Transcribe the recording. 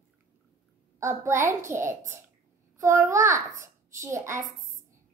A blanket. For what? She asks.